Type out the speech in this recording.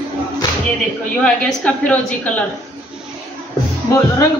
ये देखो, यो आ गया इसका फिरोजी कलर, वो रंग।